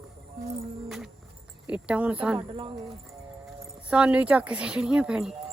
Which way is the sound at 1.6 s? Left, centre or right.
Centre.